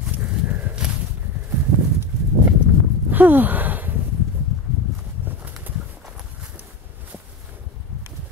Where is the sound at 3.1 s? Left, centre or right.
Right.